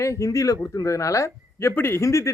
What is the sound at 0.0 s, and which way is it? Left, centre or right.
A man's voice, left.